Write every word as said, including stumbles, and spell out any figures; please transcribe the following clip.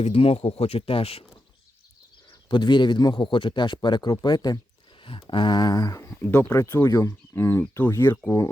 Від моху хочу теж, подвір'я від моху хочу теж перекропити. Е, допрацюю ту гірку.